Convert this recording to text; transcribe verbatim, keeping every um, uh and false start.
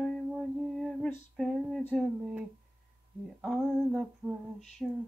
What you ever spend it to me? You're under pressure.